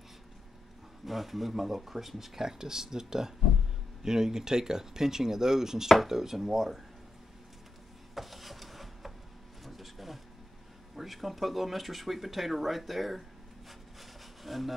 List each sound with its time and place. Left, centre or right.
1.0 s speech: centre
8.1 s rub: centre
9.7 s a sound: centre
11.0 s speech: centre
14.4 s speech: centre